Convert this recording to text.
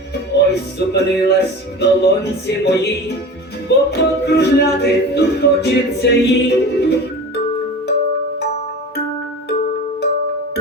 Ось зупинилась в долонці моїй, бо покружляти тут хочеться їй.